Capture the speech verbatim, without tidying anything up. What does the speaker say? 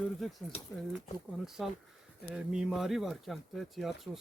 Göreceksiniz, e, çok anıtsal e, mimari var kentte. Tiyatro.